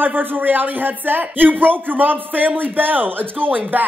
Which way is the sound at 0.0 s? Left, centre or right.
Right.